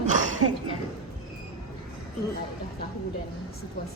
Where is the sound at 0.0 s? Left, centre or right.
Right.